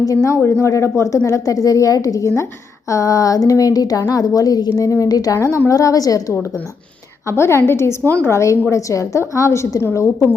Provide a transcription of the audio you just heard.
ഉഴുന്നുവടയുടെ പുറത്ത് നല്ല തരിതരിയായിട്ടിരിക്കുന്ന അതിന് വേണ്ടിയിട്ടാണ്, അതുപോലെ ഇരിക്കുന്നതിന് വേണ്ടിയിട്ടാണ് നമ്മൾ റവ ചേർത്ത് കൊടുക്കുന്നത്. അപ്പോൾ 2 ടീസ്പൂൺ റവയും കൂടെ ചേർത്ത് ആവശ്യത്തിനുള്ള ഉപ്പും.